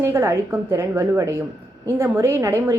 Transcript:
அழிக்கும் திறன் வலுவடையும். இந்த முறையை நடைமுறை.